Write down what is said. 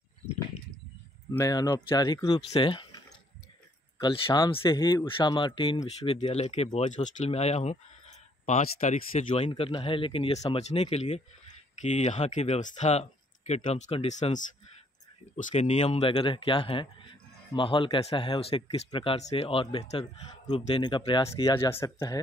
मैं अनौपचारिक रूप से कल शाम से ही उषा मार्टिन विश्वविद्यालय के बॉयज़ हॉस्टल में आया हूँ। 5 तारीख से ज्वाइन करना है, लेकिन ये समझने के लिए कि यहाँ की व्यवस्था के टर्म्स कंडीशंस, उसके नियम वगैरह क्या हैं, माहौल कैसा है, उसे किस प्रकार से और बेहतर रूप देने का प्रयास किया जा सकता है।